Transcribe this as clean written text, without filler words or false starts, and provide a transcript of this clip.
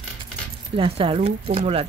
La salud como la